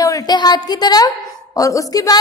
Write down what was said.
उल्टे हाथ की तरफ, और उसके बाद।